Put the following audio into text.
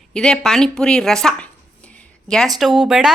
ಇದೇ ಪಾನಿಪುರಿ ರಸ. Gas stove ಬೇಡ.